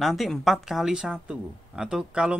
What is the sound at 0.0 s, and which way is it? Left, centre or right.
Speech, centre.